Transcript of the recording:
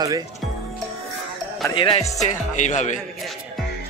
আর এরা এসছে এইভাবে।